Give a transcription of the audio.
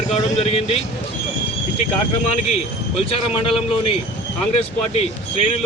కావడం జరిగింది. ఇట్టి కార్యక్రమానికి కొల్చారం మండలంలోని కాంగ్రెస్ పార్టీ శ్రేణులు.